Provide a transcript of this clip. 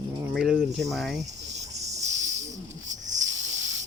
ไม่ลื่นใช่ไหม